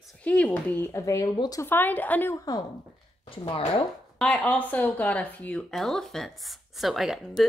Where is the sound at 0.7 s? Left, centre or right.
Left.